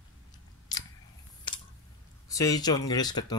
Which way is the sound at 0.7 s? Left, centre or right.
Centre.